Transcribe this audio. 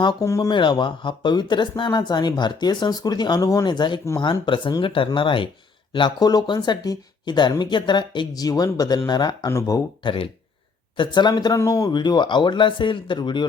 महाकुंभ मेळावा हा पवित्र स्नानाचा आणि भारतीय संस्कृती अनुभवण्याचा एक महान प्रसंग ठरणार आहे. लाखो लोकांसाठी ही धार्मिक यात्रा एक जीवन बदलणारा अनुभव ठरेल. तर चला मित्रांनो, व्हिडिओ आवडला असेल तर व्हिडिओ.